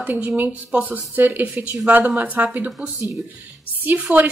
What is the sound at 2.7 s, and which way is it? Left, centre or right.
Speech, centre.